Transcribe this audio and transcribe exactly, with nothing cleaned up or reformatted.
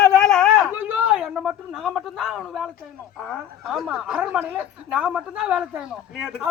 வேலை? ஐயோ, என்ன மட்டும் நான் மட்டும் தான் அவனுக்கு வேலை செய்யணும். ஆமா, அரண்மனையில நான் மட்டும் தான் வேலை செய்யணும். நீ அதுக்கு.